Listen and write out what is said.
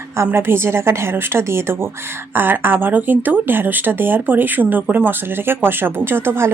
আমরা ভেজে রাখা ঢ্যাঁড়সটা দিয়ে দেবো। আর আবারও কিন্তু ঢ্যাঁড়সটা দেওয়ার পরে সুন্দর করে মশলাটাকে কষাবো। যত ভালো।